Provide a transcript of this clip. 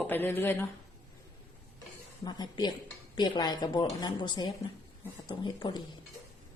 ไปเรื่อยๆเนาะ มักให้เปียกเปียกหลายกับบ่นั้นบ่แซ่บนะเราก็ต้องเฮ็ดพอดี